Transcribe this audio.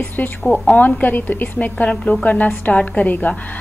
Switch को on करें तो इसमें करंट फ्लो करना स्टार्ट करेगा।